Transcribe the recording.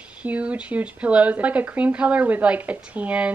Huge, huge pillows. Like a cream color with like a tan.